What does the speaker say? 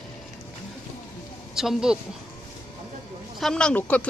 전북 삼락 로컬.